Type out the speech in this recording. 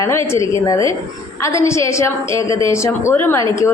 വെച്ചിരിക്കുന്നത്. അതിനുശേഷം ഏകദേശം 1 മണിക്കൂർ.